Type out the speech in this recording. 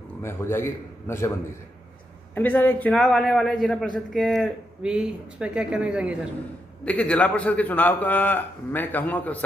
में हो जाएगी नशेबंदी से। एमपी साहब, एक चुनाव आने वाले जिला परिषद के भी, इस पर क्या कहना चाहेंगे सर? देखिए, जिला परिषद के चुनाव का मैं कहूँगा कि।